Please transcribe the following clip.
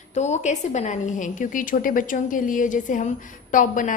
तो वो कैसे बनानी है, क्योंकि छोटे बच्चों के लिए जैसे हम टॉप बना